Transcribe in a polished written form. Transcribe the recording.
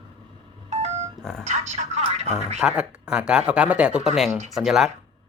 Touch a card on the Touch การ์ดเอาการ์ดมาแตะตรงตำแหน่งสัญลักษณ์